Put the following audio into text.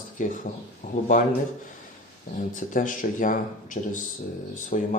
Таких глобальних, це те, що я через свою